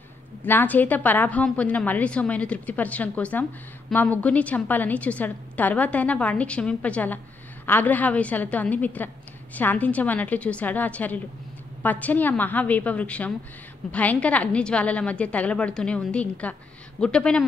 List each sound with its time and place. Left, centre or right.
0.4 s a woman's voice: centre